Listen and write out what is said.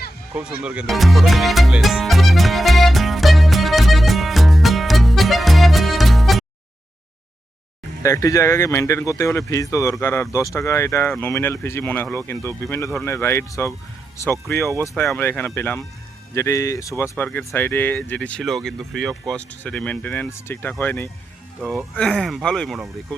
খুব সুন্দর কিন্তু ফটোজেনিক প্লেস। একটি জায়গাকে মেনটেন করতে হলে ফিজ তো দরকার, আর 10 টাকা এটা নমিনাল ফিজই মনে হলো, কিন্তু বিভিন্ন ধরনের রাইড সব সক্রিয় অবস্থায় আমরা এখানে পেলাম, যেটি সুভাষ পার্কের সাইডে যেটি ছিল কিন্তু free of cost, সেটি মেনটেনেন্স ঠিকঠাক হয়নি। তো ভালোই মোটামুটি খুব।